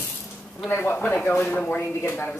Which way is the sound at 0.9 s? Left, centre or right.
Left.